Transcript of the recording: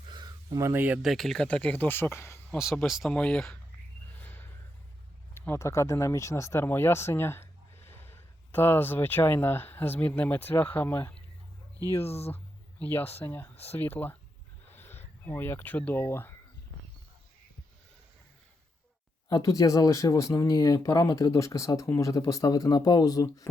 У мене є декілька таких дошок, особисто моїх. Отака динамічна з термоясеня. Та звичайна з мідними цвяхами із ясеня світла. О, як чудово. А тут я залишив основні параметри дошки садху, можете поставити на паузу.